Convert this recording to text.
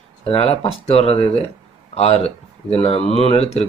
அதனால் ஃபஸ்ட்டு வர்றது இது 6. இது நான் 3 எழுத்து.